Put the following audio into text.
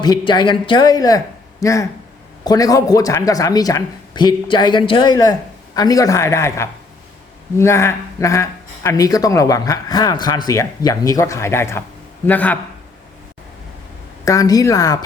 ผิดใจกันเฉยเลยนะ คนในครอบครัวฉันกับสามีฉัน ผิดใจกันเฉยเลย อันนี้ก็ถ่ายได้ครับ นะฮะอันนี้ก็ต้องระวังฮะห้าคานเสียอย่างนี้ก็ถ่ายได้ครับนะครับ การที่ลา